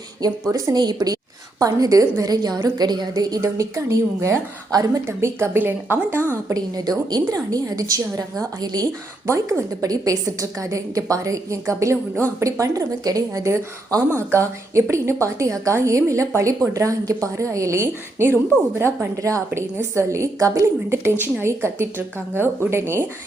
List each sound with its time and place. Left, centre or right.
0.5 s a woman's voice: right
0.8 s a woman's voice: right
5.0 s a woman's voice: right
6.5 s a woman's voice: right
9.2 s a woman's voice: right
14.2 s a woman's voice: right
19.1 s a woman's voice: right
19.5 s a woman's voice: right